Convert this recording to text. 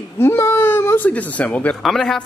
Mostly disassembled. I'm gonna have